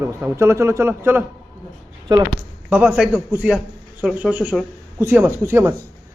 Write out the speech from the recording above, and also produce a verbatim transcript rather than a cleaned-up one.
ব্যবস্থা। চলো চলো চলো চলো চলো বাবা, সাইড দাও। কুচিয়া, চলো চলো চলো চলো, কুচিয়া মাছ, কুচিয়া মাছ।